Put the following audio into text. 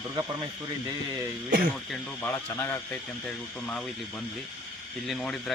ದುರ್ಗಾ ಪರಮೇಶ್ವರಿ ದೇವಿ video ನೋಡ್ಕೊಂಡು ಭಾಳ ಚೆನ್ನಾಗಿ ಆಗ್ತೈತೆ ಅಂತ ಹೇಳ್ಬಿಟ್ಟು ನಾವು ಇಲ್ಲಿ ಬಂದ್ವಿ. ಇಲ್ಲಿ ನೋಡಿದ್ರೆ.